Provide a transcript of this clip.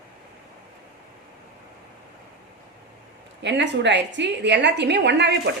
எண்ணெய் சூடாயிருச்சு. இது எல்லாத்தையுமே ஒன்றாவே போட்டு.